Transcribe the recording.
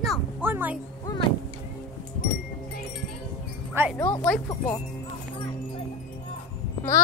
No, on the PlayStation. I don't like football. No.